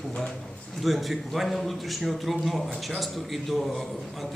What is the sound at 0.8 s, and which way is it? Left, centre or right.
A man's voice, centre.